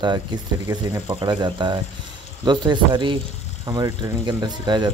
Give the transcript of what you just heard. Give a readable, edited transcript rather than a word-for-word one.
है, किस तरीके से इन्हें पकड़ा जाता है। दोस्तों ये सारी हमारी ट्रेनिंग के अंदर सिखाया जाता है।